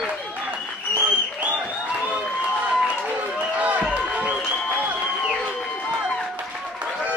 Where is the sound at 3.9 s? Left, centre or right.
Right.